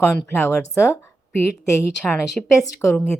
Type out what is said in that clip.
कॉर्नफ्लावरचं पीठ, तेही छान अशी पेस्ट करून घेतली.